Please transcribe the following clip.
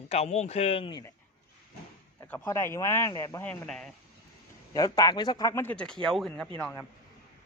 9 โมงครึ่งนี่แหละ แต่ก็พอได้อยู่มั้งแดดบ่แห้งปานใด เดี๋ยวตากไปสักพักมันก็จะเขียวขึ้นครับพี่น้องครับ